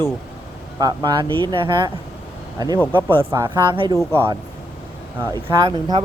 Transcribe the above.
ประมาณนี้นะฮะ อันนี้ผมก็เปิดฝาข้างให้ดูก่อน อีกข้างหนึ่งถ้า